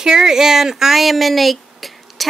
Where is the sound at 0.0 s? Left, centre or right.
Centre.